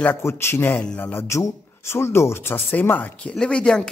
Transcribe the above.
La coccinella laggiù, sul dorso a sei macchie, le vedi anche